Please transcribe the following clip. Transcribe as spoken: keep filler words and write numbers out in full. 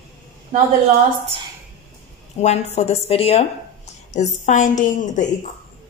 Now the last one for this video is finding the